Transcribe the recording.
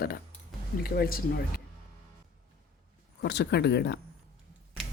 ഇടാം. ഇതിലേക്ക് വെളിച്ചെണ്ണ ഒഴിക്കാം. കുറച്ച് കടുകിടാം.